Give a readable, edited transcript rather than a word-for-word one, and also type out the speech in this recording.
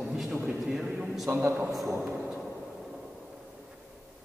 Nicht nur Kriterium, sondern auch Vorbild.